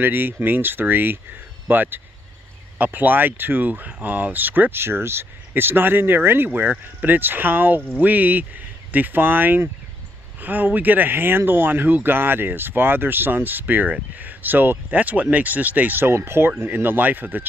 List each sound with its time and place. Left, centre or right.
0.0 s speech: right
16.1 s speech: right